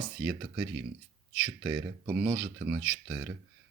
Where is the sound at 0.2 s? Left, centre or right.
Centre.